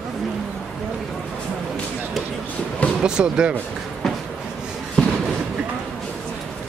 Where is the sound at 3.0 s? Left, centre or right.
Centre.